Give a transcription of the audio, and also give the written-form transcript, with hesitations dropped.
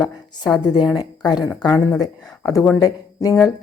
സാധ്യതയാണ് കാണുന്നത്. അതുകൊണ്ട് നിങ്ങൾ